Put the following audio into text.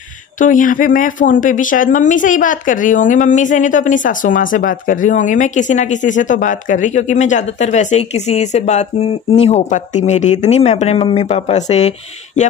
तो यहाँ पे मैं फ़ोन पे भी शायद मम्मी से ही बात कर रही होंगी, मम्मी से नहीं तो अपनी सासू माँ से बात कर रही होंगी। मैं किसी ना किसी से तो बात कर रही, क्योंकि मैं ज़्यादातर वैसे ही किसी से बात नहीं हो पाती मेरी इतनी। मैं अपने मम्मी पापा से या।